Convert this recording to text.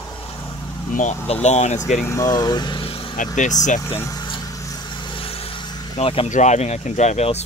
The lawn is getting mowed at this second. It's not like I'm driving, I can drive elsewhere.